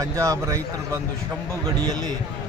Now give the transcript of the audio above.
ಪಂಜಾಬ್ ರೈತರು ಬಂದು ಶಂಭು ಗಡಿಯಲ್ಲಿ.